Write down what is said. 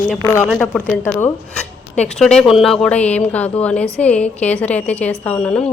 ఎప్పుడు కావాలంటే అప్పుడు తింటారు. నెక్స్ట్ డే ఉన్నా కూడా ఏం కాదు అనేసి కేసరి అయితే చేస్తూ ఉన్నాను.